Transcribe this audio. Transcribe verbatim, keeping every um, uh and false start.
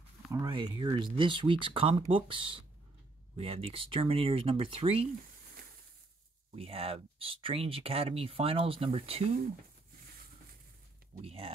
All right, here's this week's comic books. We have the Exterminators number three. We have Strange Academy Finals number two. We have